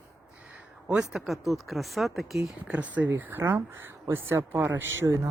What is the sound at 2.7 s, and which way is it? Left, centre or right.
Speech, right.